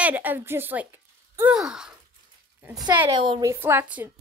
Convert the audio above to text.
Instead of just like, ugh. Instead, it will reflect.